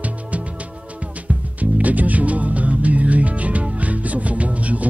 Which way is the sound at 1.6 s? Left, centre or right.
Right.